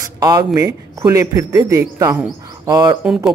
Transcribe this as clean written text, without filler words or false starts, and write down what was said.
आग में खुले फिरते देखता हूँ और उनको।